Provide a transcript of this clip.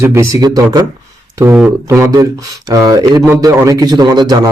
বেসিকের দরকার। তো তোমাদের এর মধ্যে অনেক কিছু তোমাদের জানা।